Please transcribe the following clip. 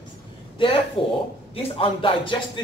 Therefore, this undigested